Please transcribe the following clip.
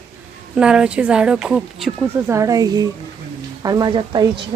नारळाची झाडं खूप, चिकूचं झाड आहे ही. आणि माझ्या ताईची.